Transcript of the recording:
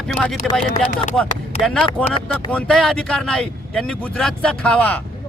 मागितली पाहिजे. त्यांना कोणताही अधिकार नाही. त्यांनी गुजरातचा खावा.